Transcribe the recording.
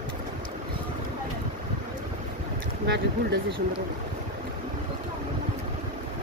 বাড়ির ফুলটা যে সুন্দর।